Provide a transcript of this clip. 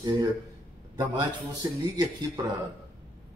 Da Mate, você ligue aqui para.